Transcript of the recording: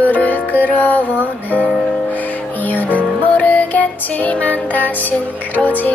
끌어오는 이유는 모르겠지만 다신 그러지.